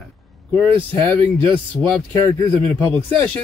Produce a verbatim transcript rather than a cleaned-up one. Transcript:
Of course, having just swapped characters, I'm in a public session.